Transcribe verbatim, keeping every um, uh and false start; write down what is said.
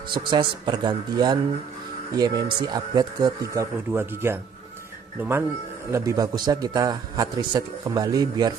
Sukses pergantian E M M C upgrade ke tiga puluh dua giga. Cuman lebih bagusnya kita hard reset kembali biar.